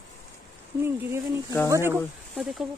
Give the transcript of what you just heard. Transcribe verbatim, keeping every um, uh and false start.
नहीं गिरे हुए नहीं खड़े। वो देखो, वो देखो, वो।